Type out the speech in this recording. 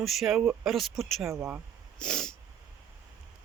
Się rozpoczęła.